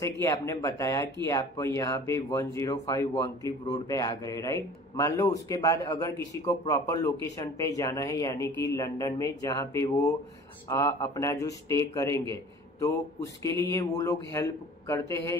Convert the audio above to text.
जैसे कि आपने बताया कि आप यहाँ पे 105 वॉन्क्लिफ रोड पे आ गए, राइट। मान लो उसके बाद अगर किसी को प्रॉपर लोकेशन पे जाना है, यानी कि लंदन में जहाँ पे वो अपना जो स्टे करेंगे, तो उसके लिए वो लोग हेल्प करते हैं।